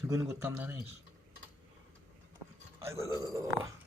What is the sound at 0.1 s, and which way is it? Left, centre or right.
Speech, centre.